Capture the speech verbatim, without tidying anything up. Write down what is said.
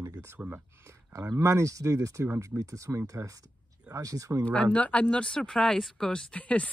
A good swimmer. And I managed to do this two hundred meter swimming test, actually swimming around. I'm not, I'm not surprised because the